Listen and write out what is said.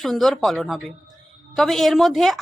সুন্দর ফলন হবে। তবে এর মধ্যে